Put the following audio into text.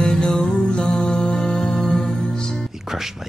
No loss. He crushed my